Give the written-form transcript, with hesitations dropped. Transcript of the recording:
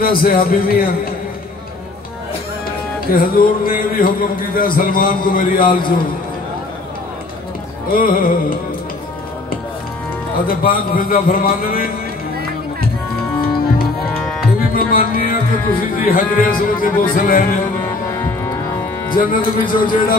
सहाबी भी हैं कि हजूर ने भी हुक्म किया सलमान को मेरी आल चो। अते पाक फिजा फरमाने ने ये भी मैं माननी हाँ कि तुसी जी हजरे असवद दे बोसे लैने जन्नत विचों जेड़ा।